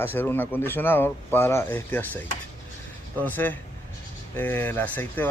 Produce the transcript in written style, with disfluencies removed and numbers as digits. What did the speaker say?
Hacer un acondicionador para este aceite. Entonces, el aceite.